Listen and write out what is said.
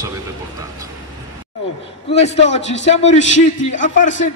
Avete portato. Quest'oggi siamo riusciti a far sentire.